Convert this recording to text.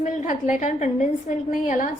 Milk घातलं आहे, कारण कंडेन्स मिल्कने याला.